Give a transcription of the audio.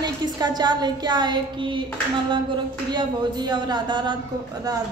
किसका चाल है क्या है कि मतलब गोरखपुरिया भौजी और राधा रात को।